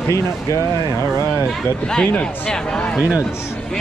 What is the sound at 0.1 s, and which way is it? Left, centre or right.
Speech, left.